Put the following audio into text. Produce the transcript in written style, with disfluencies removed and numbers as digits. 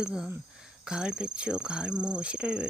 지금 가을 배추, 가을 무 씨를